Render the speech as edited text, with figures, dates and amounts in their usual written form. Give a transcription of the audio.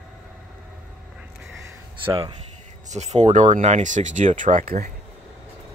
So it's a four-door 96 Geo Tracker.